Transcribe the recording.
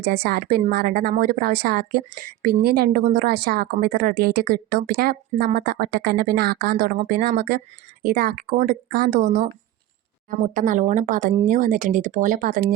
വിചാരിച്ച് ആരും പിന്മാറണ്ട. നമ്മൾ ഒരു പ്രാവശ്യം ആക്കി പിന്നെയും 2-3 പ്രാവശ്യം ആക്കുമ്പോൾ ഇത് റെഡിയായിട്ട് കിട്ടും. പിന്നെ നമ്മൾ ഒറ്റയ്ക്ക് തന്നെ പിന്നെ ആക്കാൻ തുടങ്ങും. പിന്നെ നമുക്ക് ഇതാക്കിക്കൊണ്ടിരിക്കാൻ തോന്നും. ആ മുട്ട നല്ലോണം പതഞ്ഞ് വന്നിട്ടുണ്ട്. ഇതുപോലെ പതഞ്ഞ്.